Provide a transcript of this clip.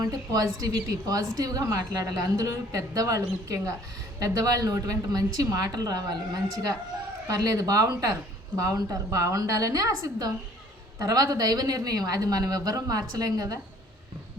అంటే పాజిటివిటీ, పాజిటివ్గా మాట్లాడాలి. అందులో పెద్దవాళ్ళు, ముఖ్యంగా పెద్దవాళ్ళ నోటి వెంట మంచి మాటలు రావాలి. మంచిగా పర్లేదు బాగుంటారు, బాగుంటారు, బాగుండాలని ఆశిద్దాం. తర్వాత దైవ నిర్ణయం, అది మనం ఎవ్వరూ మార్చలేం కదా.